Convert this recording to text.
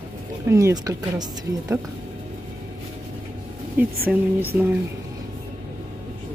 Несколько расцветок. И цену не знаю.